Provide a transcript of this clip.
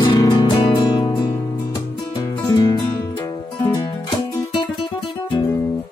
(no speech)